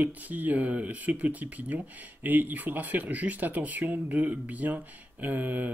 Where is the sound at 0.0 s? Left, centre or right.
Right.